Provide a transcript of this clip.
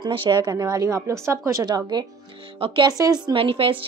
मैं शेयर करने वाली हूँ, आप लोग सब खुश हो जाओगे। और कैसे इस मैनिफेस्ट।